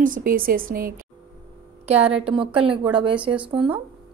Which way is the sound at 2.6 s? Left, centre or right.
Right.